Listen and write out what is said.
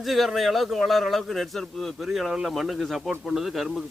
5 கரணை அளவுக்கு வளர அளவுக்கு நெட்சர்ப் பெரிய அளவில் மண்ணுக்கு சப்போர்ட் பண்ணுது, கரும்புக்கு.